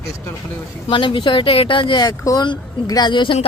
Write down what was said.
Stall খুলে বসি। মানে বিষয়টা এটা যে এখন গ্র্যাজুয়েশন।